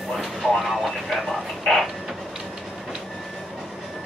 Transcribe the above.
What's going on with the dreadlocks?